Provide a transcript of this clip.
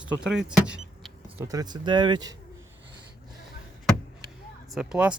130, 139. Це пластик.